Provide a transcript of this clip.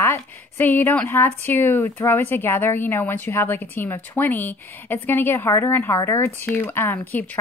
So you don't have to throw it together. You know, once you have like a team of 20, it's going to get harder and harder to keep track.